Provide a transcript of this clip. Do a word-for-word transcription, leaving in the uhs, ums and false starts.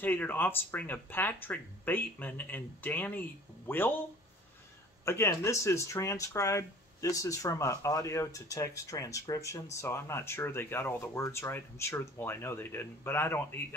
Offspring of Patrick Bateman and Danny Will? Again, this is transcribed. This is from an audio to text transcription, so I'm not sure they got all the words right. I'm sure, well, I know they didn't, but I don't,